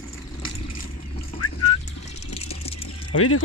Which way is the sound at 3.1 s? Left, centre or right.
Left.